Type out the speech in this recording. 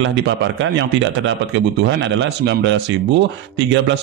Telah dipaparkan yang tidak terdapat kebutuhan adalah 19.013.